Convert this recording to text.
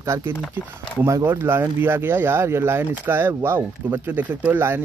Car के नीचे। ओ my God, lion भी आ गया यार, ये लायन इसका है। वाओ, तो बच्चों देख सकते हो लायन।